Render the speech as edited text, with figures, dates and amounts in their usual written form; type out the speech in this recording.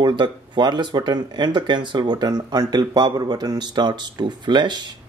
Hold the wireless button and the cancel button until power button starts to flash.